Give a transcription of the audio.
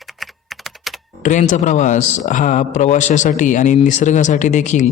ट्रेनचा प्रवास हा प्रवाशासाठी आणि निसर्गासाठी देखील.